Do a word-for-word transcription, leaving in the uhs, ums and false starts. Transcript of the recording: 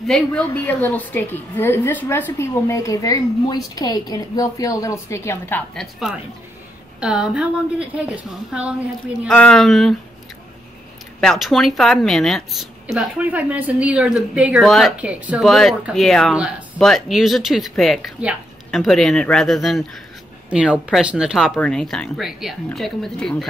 They will be a little sticky. The, this recipe will make a very moist cake, and it will feel a little sticky on the top. That's fine. Um, how long did it take us, Mom? How long did it have to be in the oven? Um, about twenty-five minutes. About twenty-five minutes, and these are the bigger but, cupcakes, so but, littler cupcakes yeah, less. But use a toothpick. Yeah. And put in it rather than, you know, pressing the top or anything. Right, yeah. No. Check them with a toothpick.